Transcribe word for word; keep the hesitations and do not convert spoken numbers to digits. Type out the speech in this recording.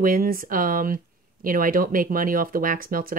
Wins. Um, you know, I don't make money off the wax melts that